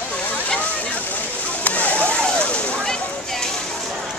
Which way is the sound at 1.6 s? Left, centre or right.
Left.